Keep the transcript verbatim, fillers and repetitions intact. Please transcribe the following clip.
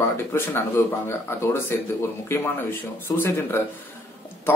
Depression அனுபவிப்பாங்க. அதோட சேர்ந்து ஒரு முக்கியமான விஷயம், சூசைட்ன்ற.